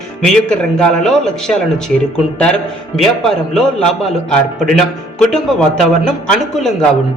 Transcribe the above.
మీ యొక్క రంగాలలో లక్ష్యాలను చేరుకుంటారు. వ్యాపారంలో లాభాలు ఏర్పడిన కుటుంబ వాతావరణం అనుకూలంగా ఉంటుంది.